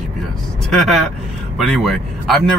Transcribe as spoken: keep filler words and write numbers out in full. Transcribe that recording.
G P S. But anyway, I've never